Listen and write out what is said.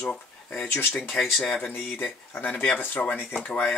up, just in case I ever need it. And then if you ever throw anything away,